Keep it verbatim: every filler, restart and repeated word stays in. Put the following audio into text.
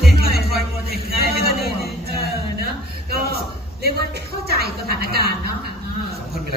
เด็กเราจะคอย protect ให้ไม่ต้องห่วง เออเนอะก็เรียกว่าเข้าใจสถานการณ์เนาะค่ะ สองคนมี